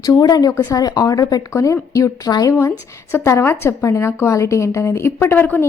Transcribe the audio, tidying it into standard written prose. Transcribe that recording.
చూడండి, ఒకసారి ఆర్డర్ పెట్టుకొని you try once. So తర్వాత చెప్పండి నాకు క్వాలిటీ ఏంటనేది. ఇప్పటి వరకు.